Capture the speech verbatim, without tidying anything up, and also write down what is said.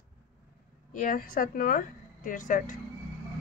या सात नवा तिरसठ।